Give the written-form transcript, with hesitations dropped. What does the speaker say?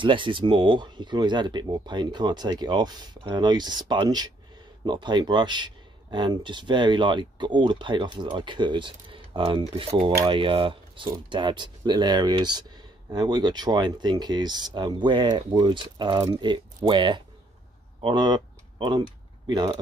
Less is more. You can always add a bit more paint, you can't take it off. And I use a sponge, not a paintbrush, and just very lightly got all the paint off that I could before I sort of dabbed little areas. And what you've got to try and think is where would it wear on a you know,